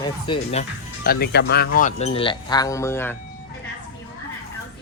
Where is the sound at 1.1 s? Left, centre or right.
Left; by 3.2 s centre.